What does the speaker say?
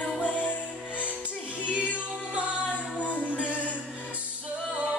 Way to heal my wounded soul.